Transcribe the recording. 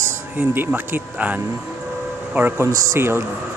Hindi makitaan or concealed.